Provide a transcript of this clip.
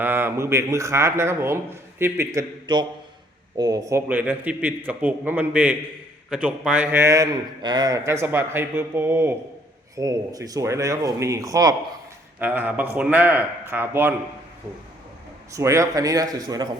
มือเบรกมือคลัตช์นะครับผมที่ปิดกระจก โอ้ครบเลยนะที่ปิดกระปุกน้ำมันเบรกกระจกปลายแฮนด์ กันสะบัดไฮเปอร์โปร โหสวยๆเลยครับผมนี่ครอบ บังโคลนหน้าคาร์บอนโห สวยครับคันนี้นะสวยๆนะของ